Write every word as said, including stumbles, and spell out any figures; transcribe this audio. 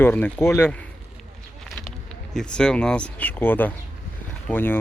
Чорний колір. І це в нас Шкода.